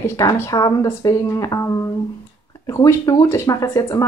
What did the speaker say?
Ich gar nicht haben, deswegen ruhig Blut. Ich mache es jetzt immer.